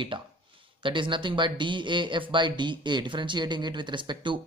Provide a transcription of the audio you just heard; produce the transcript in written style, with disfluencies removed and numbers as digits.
That is nothing but dAF by dA, differentiating it with respect to